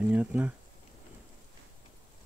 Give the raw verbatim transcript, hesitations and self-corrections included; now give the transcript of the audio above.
Понятно.